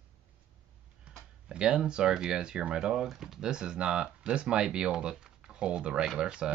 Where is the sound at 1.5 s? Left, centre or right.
Right.